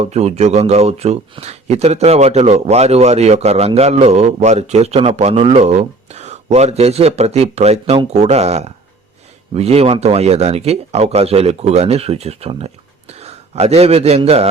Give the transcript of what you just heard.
కావచ్చు, ఉద్యోగం కావచ్చు, ఇతరత్ర వాటిలో వారి వారి యొక్క రంగాల్లో వారు చేస్తున్న పనుల్లో వారు చేసే ప్రతి ప్రయత్నం కూడా విజయవంతం అయ్యేదానికి అవకాశాలు ఎక్కువగానే సూచిస్తున్నాయి. అదేవిధంగా.